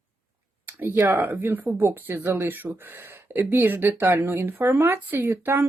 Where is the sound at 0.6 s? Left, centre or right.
Right.